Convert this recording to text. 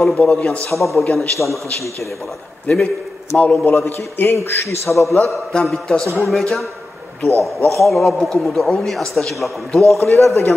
Olib boradigan sabab bo'lgan ishlarni qilishlik kerak bo'ladi. Demak, ma'lum bo'ladiki, eng kuchli sabablardan bittasi bu nima ekan? Duo. Va qala robbukum ud'uni astajib lakum. Duo qilinglar degan.